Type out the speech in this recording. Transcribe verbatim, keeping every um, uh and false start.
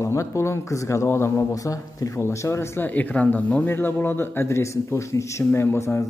Salomat bo'ling. Qiziqadigan odamlar bo'lsa, telefonlashaverasizlar. Ekranda nomerlar bo'ladi. Adresini точно tushunmagan bo'lsangiz.